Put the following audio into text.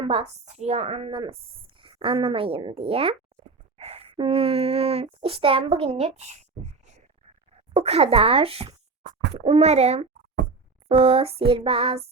Bastırıyor anlamayın diye. İşte bugünlük bu kadar. Umarım bu sihirbaz.